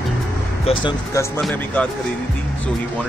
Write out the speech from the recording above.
Customer ने भी car खरीदी थी, सो he wanted.